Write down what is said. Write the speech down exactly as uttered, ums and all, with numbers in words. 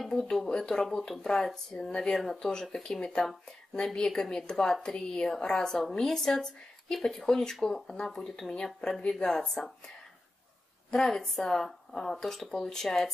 Буду эту работу брать, наверное, тоже какими-то набегами два-три раза в месяц, и потихонечку она будет у меня продвигаться. Нравится а, то, что получается.